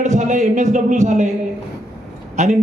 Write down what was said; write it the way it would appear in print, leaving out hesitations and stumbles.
झालंय, MSW झालंय आणि.